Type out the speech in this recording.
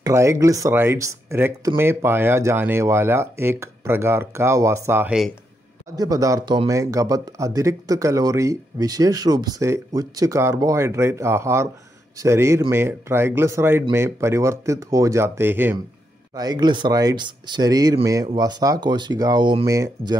Triglycerides रक्त में पाया जाने वाला एक प्रकार का वसा है। खाद्य पदार्थों में खपत अतिरिक्त कैलोरी, विशेष रूप से उच्च कार्बोहाइड्रेट आहार, शरीर में ट्राइग्लिसराइड में परिवर्तित हो जाते हैं। ट्राइग्लिसराइड्स शरीर में वसा कोशिकाओं में।